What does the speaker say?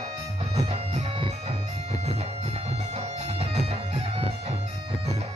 (no speech)